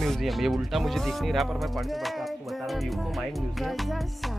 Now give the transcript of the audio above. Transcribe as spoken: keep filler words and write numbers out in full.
Museum. ये उल्टा मुझे दिख नहीं रहा, पर मैं पढ़ते पढ़ते आपको बता रहा हूँ, UCO mine museum.